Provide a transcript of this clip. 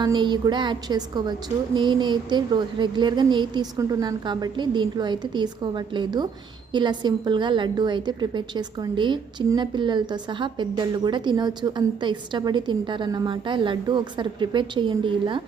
నెయ్యి కూడా యాడ్ చేసుకోవచ్చు. నేనైతే రెగ్యులర్గా నెయ్యి తీసుకుంటున్నాను కాబట్టి దీంట్లో అయితే తీసుకోవట్లేదు. ఇలా సింపుల్గా లడ్డు అయితే ప్రిపేర్ చేసుకోండి. చిన్న పిల్లలతో సహా పెద్దళ్ళు కూడా తినవచ్చు, అంత ఇష్టపడి తింటారన్నమాట. లడ్డు ఒకసారి ప్రిపేర్ చేయండి ఇలా.